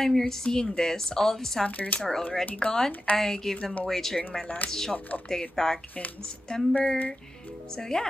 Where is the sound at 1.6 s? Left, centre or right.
Left.